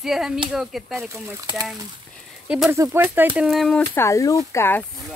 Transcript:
Sí, amigo, ¿qué tal? ¿Cómo están? Y por supuesto ahí tenemos a Lucas.